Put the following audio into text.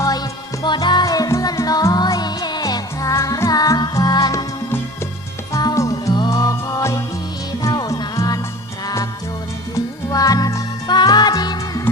ยบ่ได้เลื่อนลอยแยกทางร้างกัน เฝ้ารอคอยพี่เท่านานตราบจนถึงวันฟ้าดิน